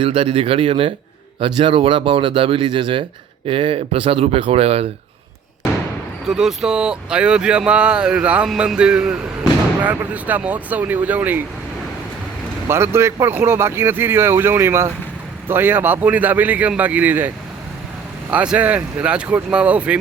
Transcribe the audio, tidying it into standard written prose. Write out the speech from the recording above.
દિલદારી દેખાડી અને હજારો વડાપાવ અને દાબેલી જે છે એ પ્રસાદ રૂપે ખવડાવ્યા છે. તો દોસ્તો, અયોધ્યામાં રામ મંદિર પ્રાણ પ્રતિષ્ઠા મહોત્સવની ઉજવણી, ભારતનો એક પણ ખૂણો બાકી નથી રહ્યો એ ઉજવણીમાં, તો અહીંયા બાપુની દાબેલી કેમ બાકી રહી જાય? આ છે રાજકોટમાં બહુ ફેમસ.